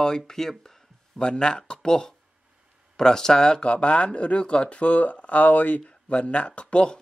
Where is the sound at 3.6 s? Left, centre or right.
Left.